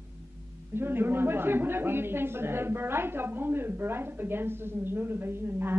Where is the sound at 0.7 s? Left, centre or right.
Right.